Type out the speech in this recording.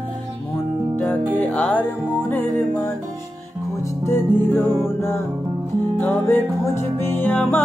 মনটাকে আর মনের মানুষ খুঁজতে দিল না, তবে খুঁজবি আমার।